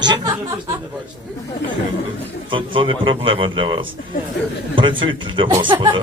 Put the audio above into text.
Жінку вже тиждень не бачили. То не проблема для вас. Працюйте для Господа.